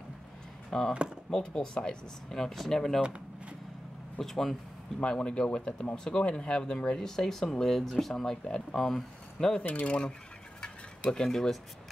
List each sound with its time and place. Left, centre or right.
0.7 s speech: centre
3.0 s a sound: centre
4.2 s speech: centre
5.0 s speech: centre
9.7 s speech: left
10.6 s a sound: centre
11.2 s speech: centre